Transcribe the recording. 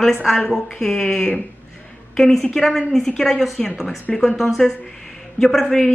Algo que ni siquiera yo siento, ¿me explico? Entonces yo preferiría